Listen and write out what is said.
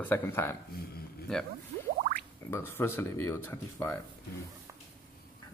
The second time. Yeah. But firstly, we use 25.